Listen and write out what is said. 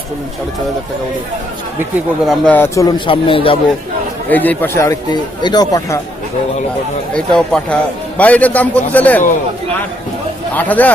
চলুন, 6,500 টাকা হলে বিক্রি করবেন। আমরা চলুন সামনে যাব। এই যে এই পাশে আরেকটি, এটাও পাঠা। এটাও ভালো পাঠা। এটাও পাঠা। ভাই, এটার দাম কত চাইলেন? 8,000।